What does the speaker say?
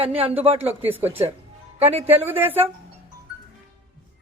అన్ని అందుబాటులోకి తీసుకొచ్చారు. కానీ తెలుగుదేశం.